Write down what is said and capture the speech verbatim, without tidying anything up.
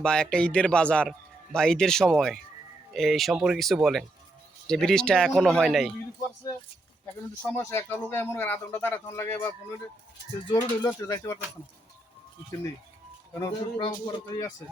বা একটা ঈদের বাজার বা ঈদের সময় এই সম্পর্কে কিছু বলেন যে ব্রিজটা এখনো হয় নাই। ভিড় করছে, এখন একটু সমস্যা, একটা লোক এমন আধ ঘন্টা দাঁড়াতে লাগে বা কোনো জরুরি হইলেও তো যাইতে পারতেছে না, বুঝছেন নি? কারণ আছে।